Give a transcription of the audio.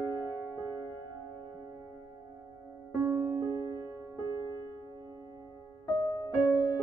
(no speech)